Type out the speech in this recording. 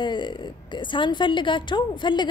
ሳንፈልጋቸው።